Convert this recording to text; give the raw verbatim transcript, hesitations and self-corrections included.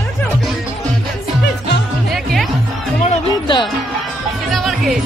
কে? তোমার অভিজিৎ দা। সেটা আবার কে?